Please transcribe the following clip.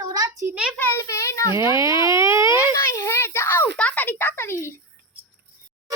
ওরা চিনে ফেলবে না। হ্যাঁ। নয়, হ্যাঁ, যাও তাড়াতাড়ি তাড়াতাড়ি।